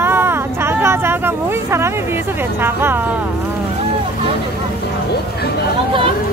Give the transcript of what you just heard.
작아, 작아. 모인 사람에 비해서 왜 작아.